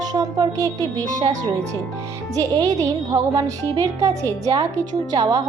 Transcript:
সম্পর্কে একটি বিশ্বাস রয়েছে যে এই দিন ভগবান শিবের কাছে যা কিছু চাওয়া।